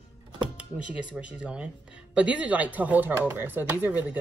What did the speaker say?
when she gets to where she's going. But these are like to hold her over. So these are really good.